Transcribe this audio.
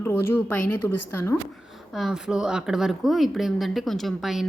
రోజు పైనే తుడుస్తాను అక్కడ వరకు. ఇప్పుడు ఏంటంటే కొంచెం పైన.